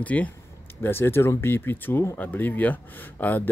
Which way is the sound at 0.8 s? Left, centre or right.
Left.